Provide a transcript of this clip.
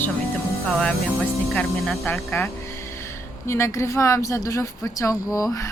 I tym upałem ja właśnie karmię Natalkę. Nie nagrywałam za dużo w pociągu.